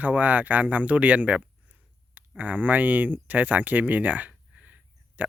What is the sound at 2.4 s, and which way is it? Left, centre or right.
Speech, right.